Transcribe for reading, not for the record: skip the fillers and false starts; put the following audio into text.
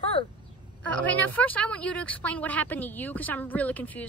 Her. Okay, now first I want you to explain what happened to you, because I'm really confused.